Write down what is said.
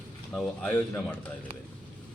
ನಾವು ಆಯೋಜನೆ ಮಾಡ್ತಾ ಇದ್ದೇವೆ.